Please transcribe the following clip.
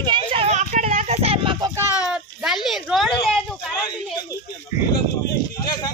అక్కడ దాకా సార్ మాకు ఒక గల్లీ రోడ్డు లేదు, కరెంటు లేదు.